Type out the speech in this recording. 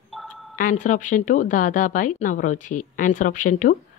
Answer option 2, Dadabhai Naoroji. Answer option 2.